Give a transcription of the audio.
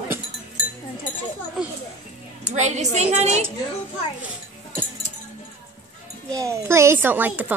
Don't touch it. You ready to sing, honey? Pool party. Yay. Please don't like the phone.